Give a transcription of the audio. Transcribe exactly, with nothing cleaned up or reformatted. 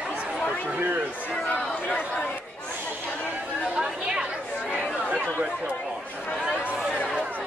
What you hear is that's a red-tailed hawk.